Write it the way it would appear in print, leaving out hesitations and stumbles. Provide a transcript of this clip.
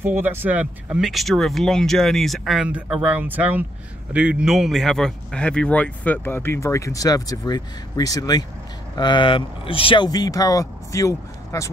That's a mixture of long journeys and around town. I do normally have a heavy right foot, but I've been very conservative recently. Shell V-Power fuel, that's